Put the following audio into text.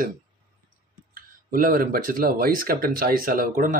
உள்ளே வரும் பட்சத்தில் vice captain choice அளவு கூட நான்.